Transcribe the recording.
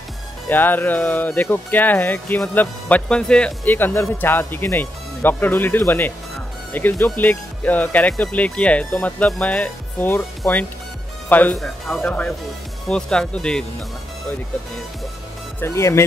यार देखो क्या है कि मतलब बचपन से एक अंदर से चाह थी कि नहीं डॉक्टर डुलिटल बने, लेकिन जो कैरेक्टर प्ले किया है तो मतलब मैं 4.5 out of 5 4 star तो दे ही दूंगा मैं, कोई दिक्कत नहीं है इसको। चलिए।